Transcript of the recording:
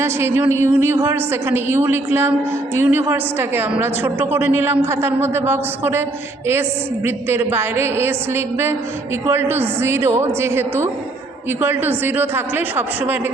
সেই জন্য ইউনিভার্স, এখানে ইউ লিখলাম। ইউনিভার্সটাকে আমরা ছোট্ট করে নিলাম খাতার মধ্যে বক্স করে। এস বৃত্তের বাইরে এস লিখবে, equal to zero. যেহেতু equal to zero থাকলে সবসময় এটাকে।